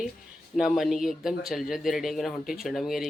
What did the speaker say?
ನಮ್ಮ ಮನೆಗೆ ಎಕ್ದಮ್ ಜಲ್ದಿ ರೆಡಿಯಾಗಿ ನಾವು ಹೊಂಟಿವಿ ಚುಂಡಮಗೇರಿ.